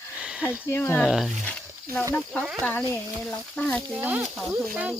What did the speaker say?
Hais tsis mas, laus noj phaub tas li, laus tag tsis zoo li thaum hluas li.